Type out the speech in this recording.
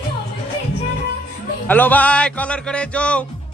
Hello ભાઈ, colour કરે જો.